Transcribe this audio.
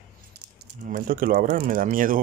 Un momento que lo abra, me da miedo.